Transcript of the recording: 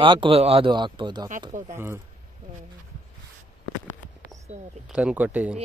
ಅದು ಹಾಕ್ಬೋದು. ಹಾಕ್ಬೋದಾ? ಸರಿ, ತಂದು ಕೊಟ್ಟಿದ್ದೀನಿ.